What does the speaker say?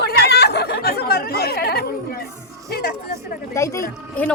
ताई ताई हे.